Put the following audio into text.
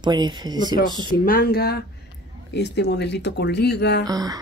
Lo trabajo sin manga, este modelito con liga.